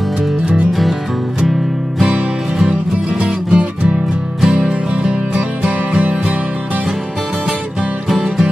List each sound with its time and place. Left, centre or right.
3.2 s music: right
8.1 s music: centre